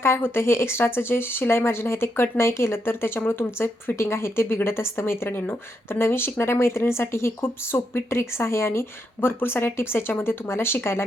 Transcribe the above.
काय होतं, हे एक्स्ट्राचं जे शिलाई मार्जिन आहे ते कट नाही केलं तर त्याच्यामुळे तुमचं फिटिंग आहे ते बिघडत असतं मैत्रिणींनो. तर नवीन शिकणाऱ्या मैत्रिणींसाठी ही खूप सोपी ट्रिक्स आहे आणि भरपूर साऱ्या टिप्स याच्यामध्ये तुम्हाला शिकायला.